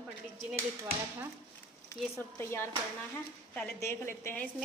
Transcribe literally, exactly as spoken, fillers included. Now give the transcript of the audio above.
पंडित जी ने लिखवाया था, ये सब तैयार करना है। पहले देख लेते हैं इसमें।